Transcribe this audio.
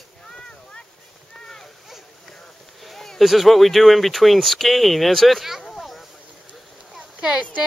This is what we do in between skiing, is it? Okay, stand.